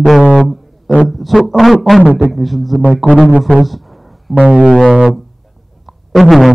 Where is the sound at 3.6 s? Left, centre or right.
Centre.